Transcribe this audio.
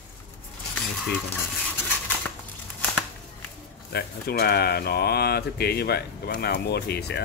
Đấy, nói chung là nó thiết kế như vậy, các bác nào mua thì sẽ.